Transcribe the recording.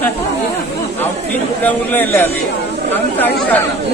हांव कितले उलयले आमी आमकां आयकना.